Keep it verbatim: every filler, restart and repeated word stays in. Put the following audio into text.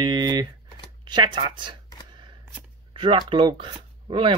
Chatot, Drakloak,